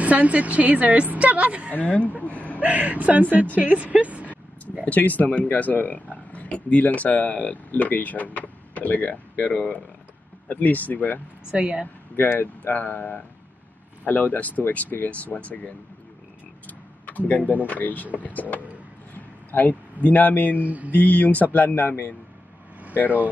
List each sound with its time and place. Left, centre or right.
0.0 s a woman's voice: right
1.8 s speech: left
2.6 s a woman's voice: right
4.8 s speech: left
11.5 s a woman's voice: right
12.2 s speech: left
17.0 s speech: left
19.1 s a sound: left
20.5 s speech: right
20.9 s speech: left
21.6 s a man's voice: left
23.0 s speech: right